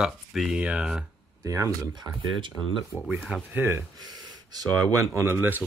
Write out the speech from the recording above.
Up the Amazon package, and look what we have here. So I went on a little